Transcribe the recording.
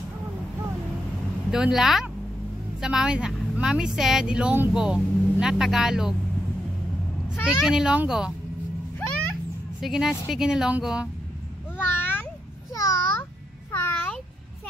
Doon lang? Sa mami, mami said Ilonggo, not Tagalog. Speak in Ilonggo. Sige na, speak in Ilonggo. 1, 2, 5,